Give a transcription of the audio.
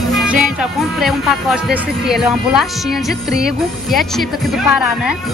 Gente, eu comprei um pacote desse aqui. Ele é uma bolachinha de trigo e é típica aqui do Pará, né?